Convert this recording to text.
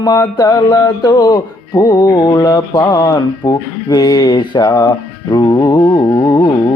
మమతలతో పూల పాన్పు వేశారు.